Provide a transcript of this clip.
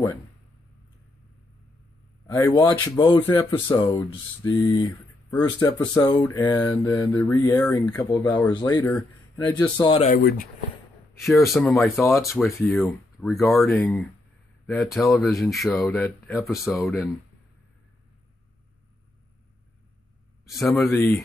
I watched both episodes, the first episode and then the re-airing a couple of hours later, and I just thought I would share some of my thoughts with you regarding that television show, that episode, and some of the